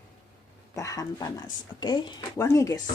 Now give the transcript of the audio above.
Tahan panas. Oke, wangi guys.